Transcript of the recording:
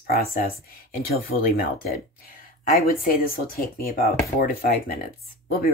Process until fully melted. I would say this will take me about 4 to 5 minutes. We'll be